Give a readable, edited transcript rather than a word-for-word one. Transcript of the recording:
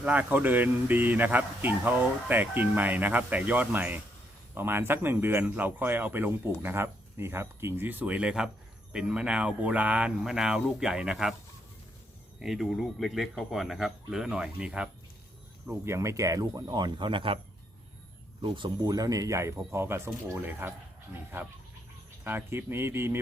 รากเขาเดินดีนะครับ กิ่งเขาแตกกิ่งใหม่นะครับ แตกยอดใหม่ ประมาณสัก1 เดือนเราค่อยเอาไปลงปลูกนะครับ นี่ครับ กิ่งสวยๆเลยครับ เป็นมะนาวโบราณมะนาวลูกใหญ่นะครับ ให้ดูลูกเล็ก ๆเขาก่อนนะครับเลอะหน่อยนี่ครับ ลูกยังไม่แก่ลูกอ่อนๆเขานะครับ ลูกสมบูรณ์แล้วเนี่ยใหญ่พอๆกับส้มโอเลยครับนี่ครับ ถ้าคลิปนี้ดีมี